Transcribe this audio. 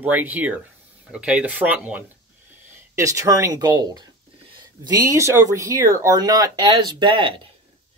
Right here, okay, the front one, is turning gold. These over here are not as bad.